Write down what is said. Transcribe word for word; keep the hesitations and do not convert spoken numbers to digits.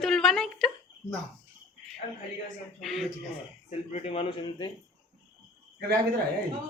তুলবা না একটু? না। আমি খালি গায়ে সেলিব্রিটি মানুষ এমনিতে। ব্যাগ ভিতরে।